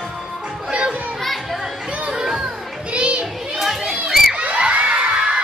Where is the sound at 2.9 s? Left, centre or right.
Right.